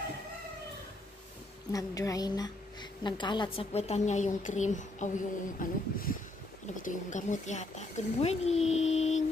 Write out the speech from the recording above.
Nag-dry na. Nagkalat sa puwetan niya yung cream o yung ano ba to, yung gamot yata. Good morning!